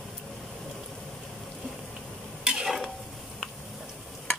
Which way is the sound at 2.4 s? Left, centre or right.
Centre.